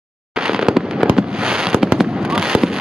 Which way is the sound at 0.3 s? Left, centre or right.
Centre.